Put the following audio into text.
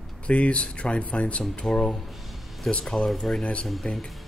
Please try and find some toro, this color, very nice and pink.